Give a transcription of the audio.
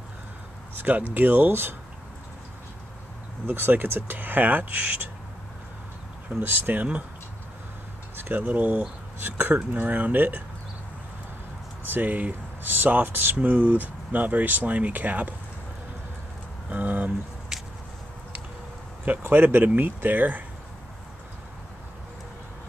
It's got gills. It looks like it's attached from the stem. It's got a little curtain around it. It's a soft, smooth, not very slimy cap. Got quite a bit of meat there.